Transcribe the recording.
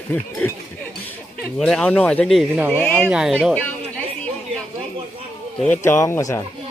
บ่ได้เอาน้อยจักดีพี่น้อง เอาใหญ่โลด เจอจองว่าซั่น